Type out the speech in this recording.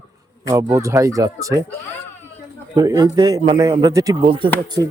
বোঝাই যাচ্ছে। তো এই যে মানে আমরা যেটি বলতে চাচ্ছি।